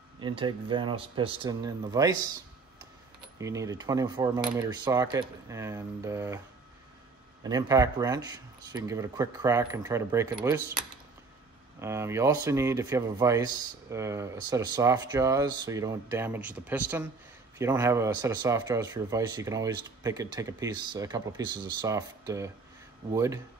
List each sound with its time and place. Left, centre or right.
0.2 s speech: right
3.3 s speech: centre
7.4 s speech: centre